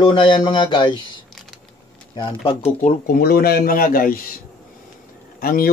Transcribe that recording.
Na yan mga guys. Yan, pag kumulo na yan mga guys, ang